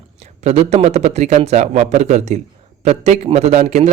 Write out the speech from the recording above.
प्रदत्त मतपत्रिकांचा वापर करतील. प्रत्येक मतदान केंद्रात.